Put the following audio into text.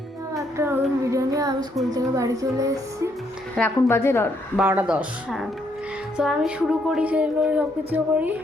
একটা নতুন ভিডিও নিয়ে আমি স্কুল থেকে বাড়ি চলে এসেছি। এখন বাজে 12:10। হ্যাঁ, তো আমি শুরু করি, শেষ করি, সব কিছু করি।